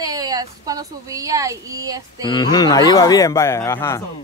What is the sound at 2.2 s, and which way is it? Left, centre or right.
Speech, centre.